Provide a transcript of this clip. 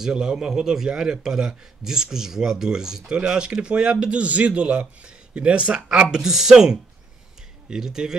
Lá uma rodoviária para discos voadores. Então ele acha que ele foi abduzido lá. E nessa abdução, ele teve